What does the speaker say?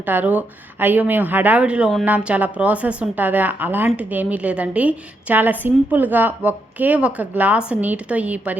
అయ్యో మేము హడావిడిలో ఉన్నాం, చాలా ప్రాసెస్ ఉంటుందా, అలాంటిది ఏమీ లేదండి. చాలా సింపుల్గా ఒకే ఒక గ్లాసు నీటితో ఈ